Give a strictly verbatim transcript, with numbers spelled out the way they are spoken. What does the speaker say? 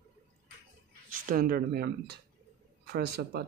Standard measurement. Press the button.